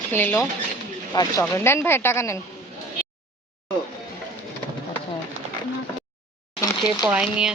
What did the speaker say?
নিল আর চকলেট। নেন ভাই, টাকা নেন। আচ্ছা, পড়াই নিয়ে।